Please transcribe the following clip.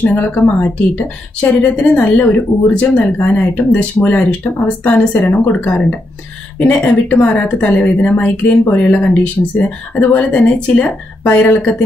പ്രശ്നങ്ങളൊക്കെ മാറ്റിയിട്ട് ശരീരത്തിന് നല്ല ഒരു ഊർജം നൽകാനായിട്ടും ദശമൂലാരിഷ്ടം അവസ്ഥാനുസരണം കൊടുക്കാറുണ്ട്. പിന്നെ വിട്ടുമാറാത്ത തലവേദന, മൈഗ്രെയിൻ പോലെയുള്ള കണ്ടീഷൻസിന്, അതുപോലെ തന്നെ ചില വയറിളക്കത്തിന്.